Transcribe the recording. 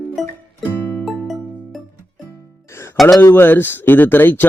Hello viewers, இது திரைச்ச.